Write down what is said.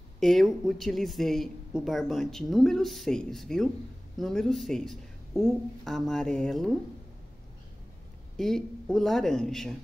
Eu utilizei o barbante número 6, viu? Número 6. O amarelo e o laranja.